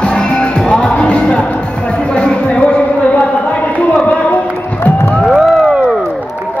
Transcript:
Отлично! Спасибо, отлично. И очень крутой батл. Дайте Сума.